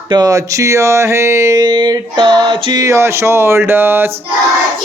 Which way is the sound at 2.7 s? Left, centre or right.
Right.